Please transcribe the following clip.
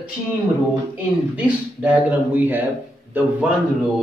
Theme role. In this diagram we have the one role.